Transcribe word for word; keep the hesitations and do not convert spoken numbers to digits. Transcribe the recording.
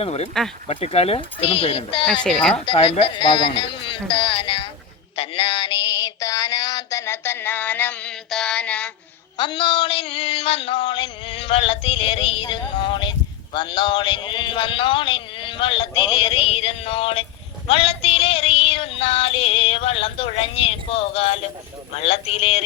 എന്ന് പറയും. ആ. വട്ടിക്കാല് എന്നും പേരുണ്ട്. ആ ശരി. ആ കായലിന്റെ ഭാഗമാണത്. താന തന്നാനേ താനാ തന തന്നാനം താന. വന്നോളിൻ വന്നോളിൻ വള്ളത്തിലേറിയിരുന്നോളിൻ, വന്നോളിൻ വന്നോളിൻ വള്ളത്തിലേറിയിരുന്നോളിൻ. വള്ളത്തിലേറിയിരുന്നാലേ വള്ളം തുഴഞ്ഞ് പോകാലോ, വള്ളത്തിലേറി.